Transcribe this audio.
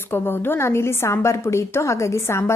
ನಾನಿಲ್ಲಿ ಸಾಂಬಾರ್ ಪುಡಿ ಇತ್ತು, ಹಾಗಾಗಿ ಸಾಂಬಾರ್.